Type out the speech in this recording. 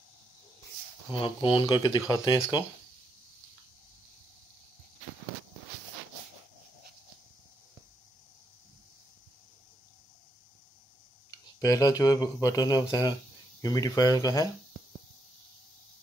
हम आपको ऑन करके दिखाते हैं इसको। पहला जो है बटन है ह्यूमिडिफायर का है।